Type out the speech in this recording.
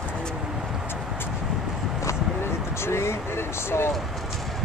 Hit the tree and you solid.